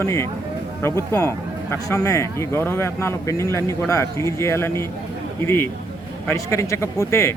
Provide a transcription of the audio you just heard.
ప్రభుత్వం తక్షణమే ఈ గౌరవ వేతనాలు పెండింగ్లన్నీ కూడా క్లియర్ చేయాలని, ఇది పరిష్కరించకపోతే.